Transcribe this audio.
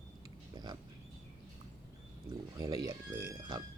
นะครับ ดูให้ละเอียดเลยนะครับ